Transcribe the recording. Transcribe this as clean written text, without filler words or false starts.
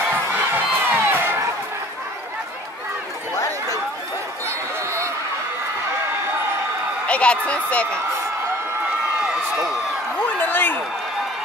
They got 10 seconds. Who in the lead?